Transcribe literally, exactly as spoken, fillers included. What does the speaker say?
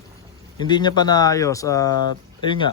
Hindi niya pa naayos at ayun nga.